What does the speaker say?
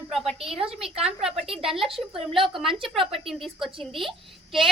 Property. ఈ రోజు మీ కాన్ property ధనలక్ష్మీపురంలో ఒక మంచి ప్రాపర్టీని తీసుకొచ్చింది.